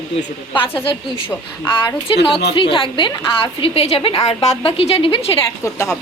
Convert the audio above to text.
200 টাকা। 5200। আর হচ্ছে নথ ফ্রি থাকবেন, আর ফ্রি পেয়ে যাবেন। আর বাদ বাকি যা নেবেন সেটা অ্যাড করতে হবে।